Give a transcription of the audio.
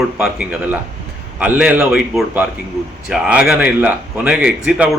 Parking ಅದೆಲ್ಲ, ಅಲ್ಲೇ ಎಲ್ಲ white board parking, ಜಾಗನೇ ಇಲ್ಲ. ಕೊನೆಗೆ ಎಕ್ಸಿಟ್.